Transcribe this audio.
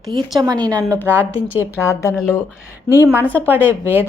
తీర్చమని నన్ను ప్రార్థించే ప్రార్థనలు, నీ మనసు పడే వేదన.